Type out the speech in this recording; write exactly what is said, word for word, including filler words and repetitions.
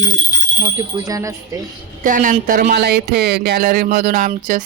मोठी पूजा नसते. त्यानंतर मला इथे गॅलरीमधून आमच्या.